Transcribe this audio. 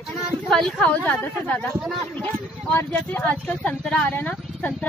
फल खाओ ज़्यादा से ज़्यादा, ठीक है। और जैसे आजकल संतरा आ रहा है ना, संतरा।